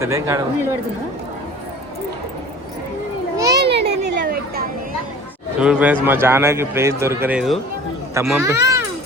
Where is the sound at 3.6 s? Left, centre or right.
Right.